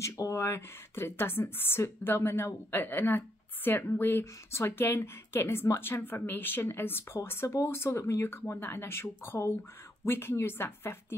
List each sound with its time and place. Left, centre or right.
0.0 s a woman's voice: left